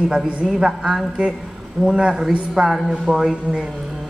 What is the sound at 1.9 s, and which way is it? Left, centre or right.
Speech, right.